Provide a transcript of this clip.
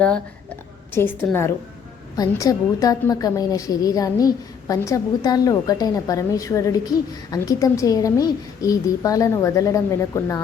చేస్తున్నారు. పంచభూతాత్మకమైన శరీరాన్ని పంచభూతాల్లో ఒకటైన పరమేశ్వరుడికి అంకితం చేయడమే ఈ దీపాలను వదలడం వెనుకున్న.